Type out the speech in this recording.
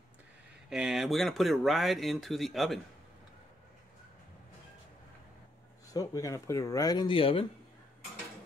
And we're going to put it right into the oven. So we're going to put it right in the oven.